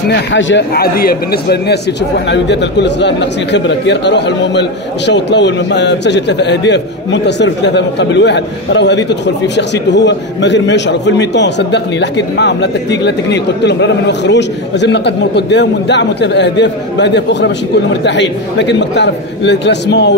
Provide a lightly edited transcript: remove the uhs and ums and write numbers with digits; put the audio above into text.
حاجة عادية بالنسبة للناس اللي تشوفوا إحنا الوليدات الكل صغار ناقصين خبره، كي يلقى روحه الشوط الأول مسجل 3 أهداف منتصر ب3-1، راهو هذه تدخل في شخصيته هو من غير ما يشعر. في ال mi-temps صدقني لا حكيت معاهم لا tactique لا تكنيك، قلت لهم رانا ما نوخروش، لازمنا نقدموا لقدام وندعموا 3 أهداف بأهداف أخرى باش نكونوا مرتاحين. لكن ماك تعرف ال classement.